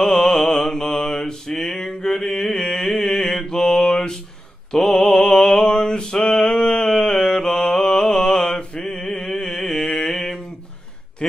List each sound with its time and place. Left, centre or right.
0.0 s mantra: centre
1.6 s male singing: centre
2.0 s mantra: centre
3.7 s a sound: centre
4.7 s mantra: centre
5.3 s a sound: centre